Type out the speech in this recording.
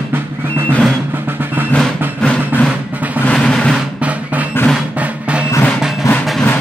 (no speech)